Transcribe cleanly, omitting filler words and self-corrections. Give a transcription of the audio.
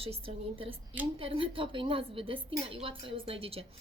Stronie internetowej nazwy Destina i łatwo ją znajdziecie.